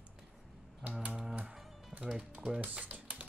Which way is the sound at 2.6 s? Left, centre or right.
Right.